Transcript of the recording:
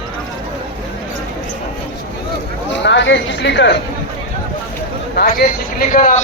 Nagesh Chikhlikar, Nagesh Chikhlikar.